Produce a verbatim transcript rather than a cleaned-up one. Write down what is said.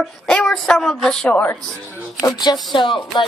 They were some of the shorts. So just so like.